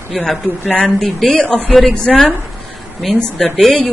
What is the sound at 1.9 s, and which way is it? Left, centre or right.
Speech, centre.